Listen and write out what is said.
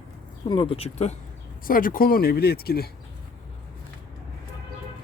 Bunda da çıktı. Sadece kolonya bile etkili.